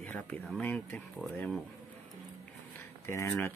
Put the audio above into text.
Y rápidamente podemos tener nuestro.